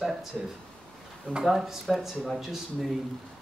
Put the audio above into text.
Perspective. And by perspective, I just mean